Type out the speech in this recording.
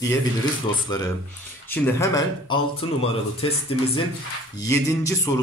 diyebiliriz dostlarım. Şimdi hemen 6 numaralı testimizin 7. sorusu.